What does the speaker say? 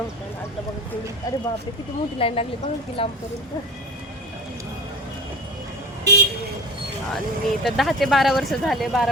होतं. आणि आता बघा केवढी, अरे बापरे, किती मोठी लाईन लागली बघा की लांबपर्यंत. आणि तर 10 ते 12 वर्ष झाले, 12.